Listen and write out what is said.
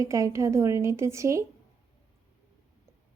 কাইঠা ধরে নিতেছি।